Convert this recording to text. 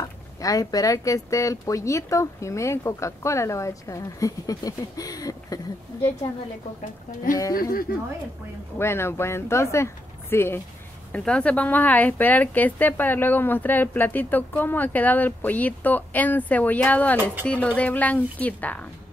A esperar que esté el pollito. Y miren, Coca-Cola le voy a echar. Yo echándole Coca-Cola. No, y el pollo en Coca. Bueno, pues entonces, sí. Entonces vamos a esperar que esté para luego mostrar el platito cómo ha quedado el pollito encebollado al estilo de Blanquita.